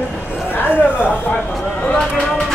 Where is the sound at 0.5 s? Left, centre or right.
Left.